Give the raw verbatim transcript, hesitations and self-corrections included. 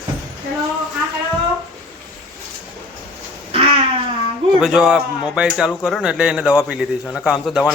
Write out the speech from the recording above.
ચલો, આ કરો. આ. તો ભાઈ, જો આ મોબાઈલ ચાલુ કર્યો ને એટલે એને દવા પી લીધી છે અને કામ તો દવા.